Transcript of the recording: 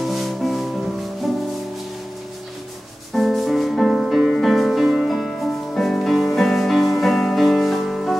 (no speech)